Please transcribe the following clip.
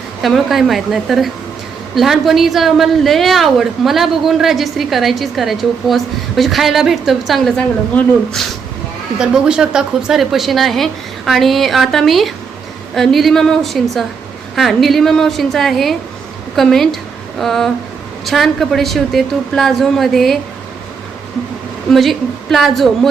त्यामुळं काय माहीत नाही. तर लहानपणीचा आम्हाला लय आवड, मला बघून राजश्री करायचीच करायची उपवास, म्हणजे खायला भेटतं चांगलं चांगलं म्हणून. तर बघू शकता, खूप सारे पशीन आहे. आणि आता मी निलिमा मावशींचा, हां, निलिमा मावशींचा आहे कमेंट, छान कपडे शिवते तू प्लाझोमध्ये, म्हणजे प्लाझो.